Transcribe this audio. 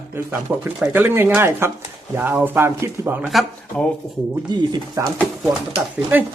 เด็ก3 ขวบขึ้นไปก็เล่นง่ายๆครับ อย่าเอาความคิดที่บอกนะครับ เอาโอ้โห20 30 ขวบมาตัดสินเอ้ย